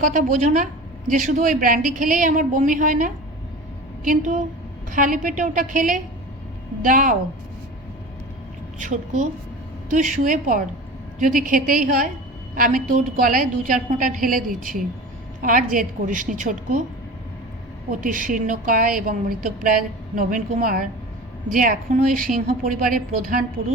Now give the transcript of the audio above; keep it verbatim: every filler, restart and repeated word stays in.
কথা বোঝো না যে শুধু ওই ব্র্যান্ডি খেলেই আমার বমি হয় না? কিন্তু খালি পেটে ওটা খেলে। দাও ছোটকু, তুই শুয়ে পড়, যদি খেতেই হয় আমি তোর গলায় দু চার ফোঁটা ঢেলে দিচ্ছি। আর জেদ করিসনি ছোটকু। অতি শীর্ণকায় এবং মৃতপ্রায় নবীন কুমার যে এখনও এই সিংহ পরিবারের প্রধান পুরুষ।